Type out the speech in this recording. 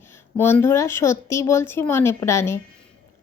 বন্ধুরা, সত্যি বলছি মনে প্রাণে।